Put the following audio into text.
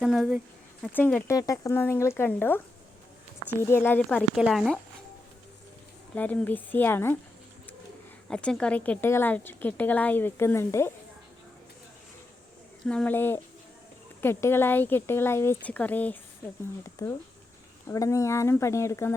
അച്ഛൻ കെട്ട് കെട്ടക്കുന്നത് നിങ്ങൾ കണ്ടോ? ചീര എല്ലാവരും പറിക്കലാണ്, എല്ലാവരും ബിസിയാണ്. അച്ഛൻ കുറേ കെട്ടുകളായി വെക്കുന്നുണ്ട്. നമ്മൾ കെട്ടുകളായി കെട്ടുകളായി വെച്ച് കുറേ എടുത്തു. അവിടെ നിന്ന് ഞാനും പണിയെടുക്കാൻ.